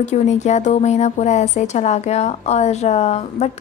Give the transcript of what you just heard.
क्यों नहीं किया, 2 महीना पूरा ऐसे ही चला गया। और बट।